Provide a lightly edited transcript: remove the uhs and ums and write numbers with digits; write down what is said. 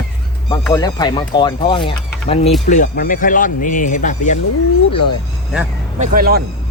บางคนเรียกไผ่มังกรเพราะว่าเงี้ยมันมีเปลือกมันไม่ค่อยร่อนนี่เห็นป่ะไปยันนู้นเลยนะไม่ค่อยร่อน